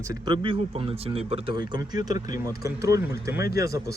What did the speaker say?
Пробігу, повноцінний бортовий комп'ютер, клімат-контроль, мультимедіа, запуск.